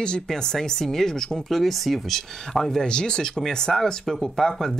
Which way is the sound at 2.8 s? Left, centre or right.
Left.